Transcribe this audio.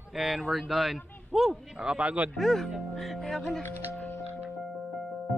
And we're done. Woo! Nakapagod. Ayoko na.